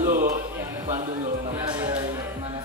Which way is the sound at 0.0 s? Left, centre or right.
Right.